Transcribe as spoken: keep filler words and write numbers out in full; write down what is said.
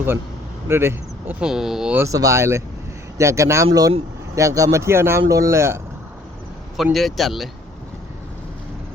ทุกคนดูดิ โอ้โห สบายเลย อย่างกับน้ำล้น อย่างกับมาเที่ยวน้ำล้นเลยอะ คนเยอะจัดเลย